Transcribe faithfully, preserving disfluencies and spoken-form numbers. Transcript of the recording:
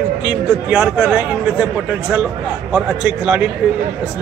Team जो तैयार कर रहे हैं, इनमें से पोटेंशियल और अच्छे खिलाड़ी।